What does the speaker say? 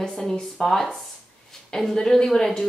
Miss any spots. And literally what I do